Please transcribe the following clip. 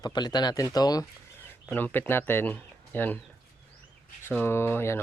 Papalitan natin tong panumpit natin. Yan. So, yan.